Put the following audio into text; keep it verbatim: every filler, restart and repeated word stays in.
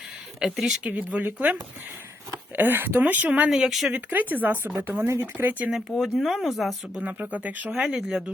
Е, Трішки відволікли. Е, Тому що в мене, якщо відкриті засоби, то вони відкриті не по одному засобу. Наприклад, якщо гелі для душу,